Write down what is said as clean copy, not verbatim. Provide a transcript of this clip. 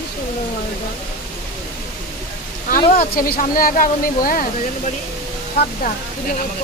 সুন্দর মালটা। আরো আছে, আমি সামনে আগে আরো নেবো। হ্যাঁ, খড়দা।